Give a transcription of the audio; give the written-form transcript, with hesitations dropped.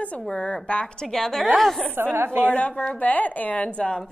We're back together. Yes, so in happy. Florida for a bit, and